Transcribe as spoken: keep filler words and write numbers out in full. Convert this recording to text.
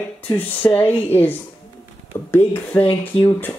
To say is a big thank you to